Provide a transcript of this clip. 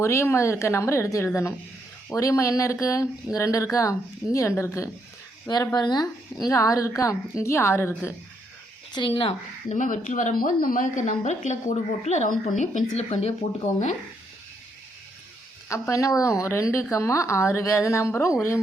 ஒரே மாதிரி இருக்க நம்பர் எடுத்து எழுதணும். ஒரே மாதிரி என்ன இருக்குது? இங்கே ரெண்டு இருக்கா? இங்கே ரெண்டு இருக்குது. வேறு பாருங்கள், இங்கே ஆறு இருக்கா? இங்கேயும் ஆறு இருக்குது. சரிங்களா? இந்த மாதிரி வெட்டில் வரும்போது இந்த மாதிரி இருக்க நம்பரை கீழே கோடு போட்டு ரவுண்ட் பண்ணி பென்சிலில் கண்டிப்பாக போட்டுக்கோங்க. அப்போ என்ன வரும்? 2, 6. வேறு நம்பரும் ஒரே.